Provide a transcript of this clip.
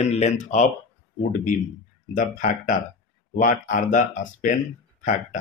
Length of wood beam, the factor, what are the span factor?